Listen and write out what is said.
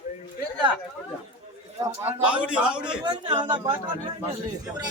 કેટલા? વાવડી, વાવડી.